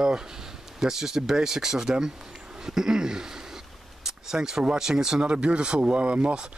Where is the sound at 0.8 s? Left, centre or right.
Centre.